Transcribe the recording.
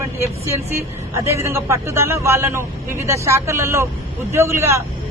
Efficiency, అదేవిధంగా పట్టుదల వాళ్ళను వివిధ శాఖలలో ఉద్యోగులుగా.